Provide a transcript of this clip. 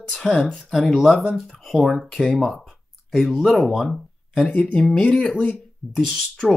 10th and 11th horn came up, a little one, and it immediately destroyed.